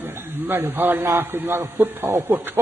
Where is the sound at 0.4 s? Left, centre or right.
Right.